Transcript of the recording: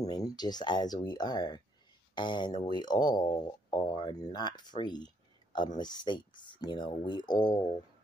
Just as we are. And we all are not free of mistakes. You know, we all